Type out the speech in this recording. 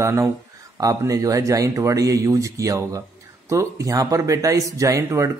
दानव, आपने जो है जाइंट वर्ड ये यूज किया होगा। तो यहाँ पर बेटा इस जाइंट वर्ड।